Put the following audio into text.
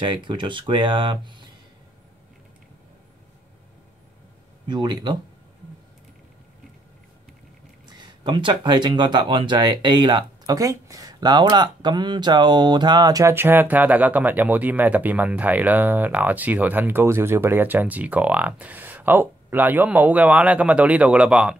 就係叫做 square unit 咯。咁即係正確答案就係 A 啦。OK，嗱好啦，咁就睇下 check check，睇下大家今日有冇啲咩特別問題啦。嗱，我試圖褪高少少俾你一張紙過啊。好，嗱，如果冇嘅話咧，今日到呢度噶啦噃。